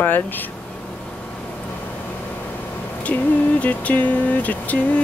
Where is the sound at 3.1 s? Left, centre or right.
Left.